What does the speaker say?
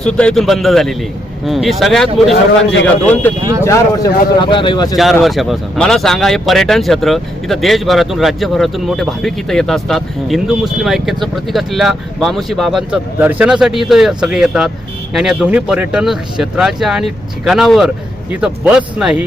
सुद्धा इथून बंद झालेली आहे. ही सगळ्यात मोठी शोकांतिका 2 ते 3-4 वर्षापासून आता रहिवासी 4 वर्षापासून. मला सांगा, हे पर्यटन क्षेत्र, इथं देशभरातून राज्यभरातून मोठे भाविक इथं येत असतात. हिंदू मुस्लिम ऐक्याचं प्रतीक असलेल्या बामोशी बाबांचं दर्शनासाठी इथं सगळे येतात आणि या दोन्ही पर्यटन क्षेत्राच्या आणि ठिकाणावर इथं बस नाही.